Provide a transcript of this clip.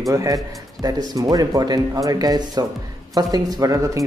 Go ahead, so that is more important. Alright guys, so first things, what are the things